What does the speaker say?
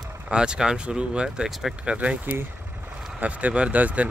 आज काम शुरू हुआ है तो एक्सपेक्ट कर रहे हैं कि हफ्ते भर 10 दिन।